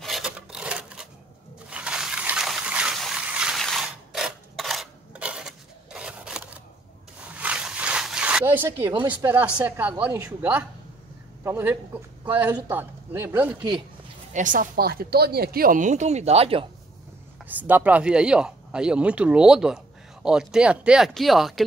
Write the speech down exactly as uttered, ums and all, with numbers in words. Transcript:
Então é isso aqui, vamos esperar secar agora, enxugar, para ver qual é o resultado. Lembrando que essa parte todinha aqui, ó, muita umidade, ó. Dá pra ver aí, ó. Aí, ó, muito lodo, ó. Ó, tem até aqui, ó, aquele